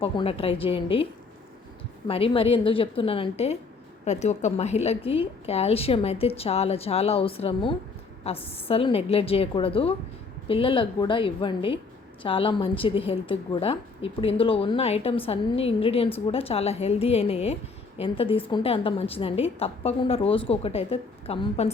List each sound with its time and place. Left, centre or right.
0.0 s a woman's voice: left
2.0 s a woman's voice: left